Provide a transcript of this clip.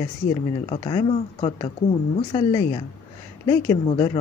كثير من الأطعمة قد تكون مسلية لكن مضرة.